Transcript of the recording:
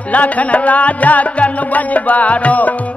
लाखन राजा कन बजबारो।